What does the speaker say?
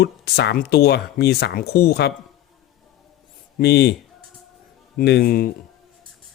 ชุด 3 ตัวมี 3 คู่ครับ มี 1